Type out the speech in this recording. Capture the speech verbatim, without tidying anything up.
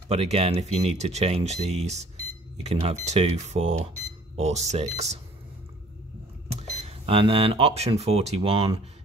But again, if you need to change these, you can have two, four, or six. And then option forty-one.